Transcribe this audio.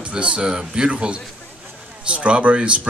This beautiful strawberry spring.